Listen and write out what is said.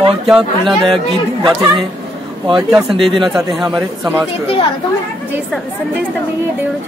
और क्या प्रेरणादायक गीत गाते हैं और क्या संदेश देना चाहते हैं हमारे समाज को? जी, संदेश तो मैं ये देना।